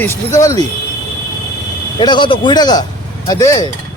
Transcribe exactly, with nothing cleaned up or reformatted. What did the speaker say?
বুঝতে পারলি? এটা কত? কুড়ি টাকা। হ্যাঁ দে।